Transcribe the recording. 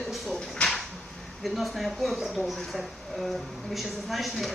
Особу, відносно якої продовжується вищезазначений.